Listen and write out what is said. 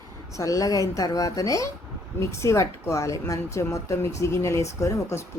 చల్లగా అయిన తర్వాతనే మిక్సీ పట్టుకోవాలి. మంచిగా మొత్తం మిక్సీ గిన్నెలు వేసుకొని ఒక స్పూన్.